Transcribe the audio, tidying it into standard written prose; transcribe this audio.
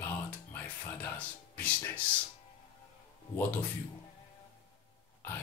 About my father's business. What of you? Are